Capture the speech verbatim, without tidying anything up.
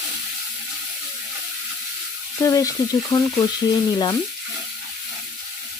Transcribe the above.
তো বেশ কিছুক্ষণ কষিয়ে নিলাম।